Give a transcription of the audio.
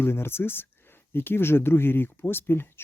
Білий нарцис, який вже другий рік поспіль.